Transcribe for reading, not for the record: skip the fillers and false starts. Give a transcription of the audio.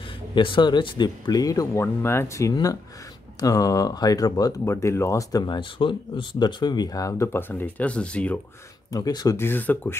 SRH, they played one match in Hyderabad, but they lost the match. So that's why we have the percentage as 0. Okay, so this is the question.